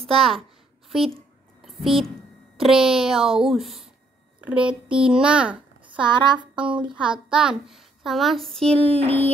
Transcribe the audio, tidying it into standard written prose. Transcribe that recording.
Vitreous, retina, saraf penglihatan, sama.